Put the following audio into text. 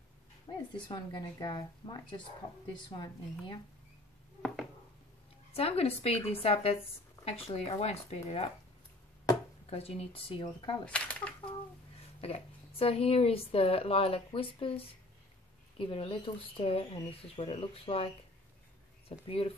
Where's this one going to go? Might just pop this one in here. So I'm going to speed this up. That's actually, I won't speed it up because you need to see all the colors. Okay, so here is the Lilac Whispers. Give it a little stir, and this is what it looks like. It's a beautiful